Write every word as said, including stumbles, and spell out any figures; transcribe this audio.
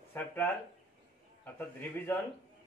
Chapter অর্থাৎ revision.